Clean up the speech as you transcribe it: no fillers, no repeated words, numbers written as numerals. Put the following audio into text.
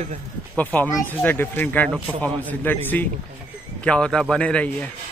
Performances है, different kind of performances. Let's see क्या होता है, बने रहिए।